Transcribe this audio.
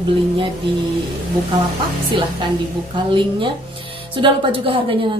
Belinya di Bukalapak, silahkan dibuka linknya. Sudah lupa juga harganya.